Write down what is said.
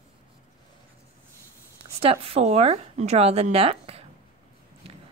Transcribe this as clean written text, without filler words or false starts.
Step 4, draw the neck.